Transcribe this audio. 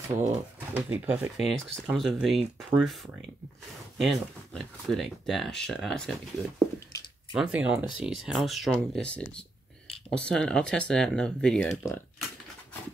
With the Perfect Phoenix, because it comes with the proof ring and a good egg dash, so that's gonna be good. One thing I want to see is how strong this is. I'll test it out in another video, but.